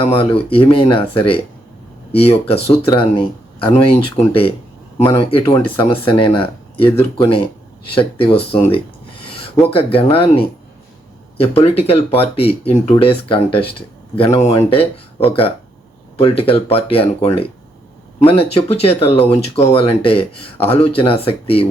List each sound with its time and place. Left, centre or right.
0.0 s speech: left